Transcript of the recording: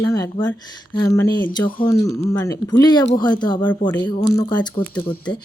একবার মানে যখন মানে ভুলে যাব হয়তো আবার পরে অন্য কাজ করতে করতে।